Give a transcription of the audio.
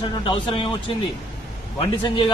అవసరం ఏమొచ్చింది? బండి సంజయ్.